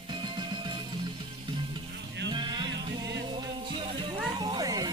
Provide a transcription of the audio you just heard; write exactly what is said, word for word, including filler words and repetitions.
โอ้ย